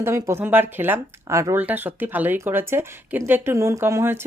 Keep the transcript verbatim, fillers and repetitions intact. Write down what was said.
আমি প্রথমবার খেলাম, আর রোলটা সত্যি ভালোই করেছে, কিন্তু একটু নুন কম হয়েছে।